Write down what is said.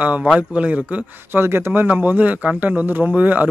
வாய்ப்புகளும் இருக்குது. ஸோ அதுக்கேற்ற மாதிரி நம்ம வந்து கண்டென்ட் வந்து ரொம்பவே